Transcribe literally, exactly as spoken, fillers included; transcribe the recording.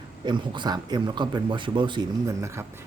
เอ็ม หกสิบสาม เอ็ม แล้วก็เป็น washable สีน้ำเงินนะครับ